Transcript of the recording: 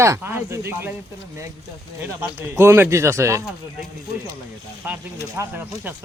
কমে দিতেছে। পাহাড় দেখবি, পাহাড় দেখা পয়সা।